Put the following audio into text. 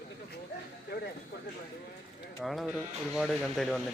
കാള ഒരുപാട് ചന്തയിൽ വന്നിട്ടുണ്ട്.